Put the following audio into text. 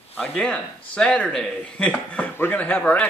Again, Saturday, we're going to have our